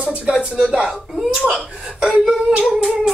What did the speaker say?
Want you guys to know that. I love.